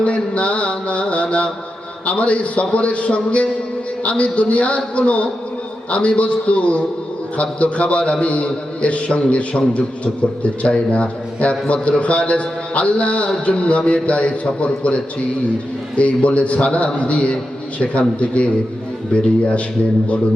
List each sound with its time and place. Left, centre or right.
0.0 s mantra: left
2.0 s a man's voice: left